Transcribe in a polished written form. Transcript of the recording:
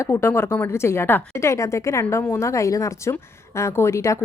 കൂട്ടവും കുറക്കാൻ വേണ്ടിയിട്ട് ചെയ്യാം കേട്ടോ. എന്നിട്ട് അതിനകത്തേക്ക് രണ്ടോ മൂന്നോ കയ്യിൽ നിറച്ചും കോരിയിട്ട് ആ.